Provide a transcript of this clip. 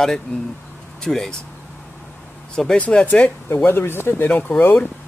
Got it in 2 days. So basically that's it. They're weather resistant. They don't corrode.